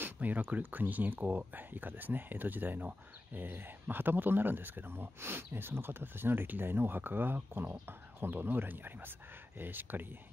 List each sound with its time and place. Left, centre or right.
0.0 s speech: right